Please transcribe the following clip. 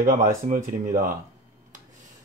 제가 말씀을 드립니다.